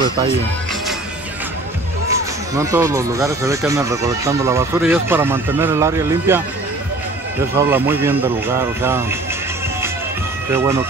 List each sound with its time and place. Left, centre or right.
2.5 s speech: centre
7.5 s speech: centre
10.5 s speech: centre